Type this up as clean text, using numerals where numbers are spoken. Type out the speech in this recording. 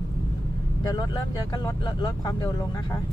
เดี๋ยวรถเริ่มเยอะก็ลดความเร็วลงนะคะ